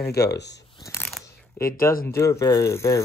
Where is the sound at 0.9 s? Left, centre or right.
Centre.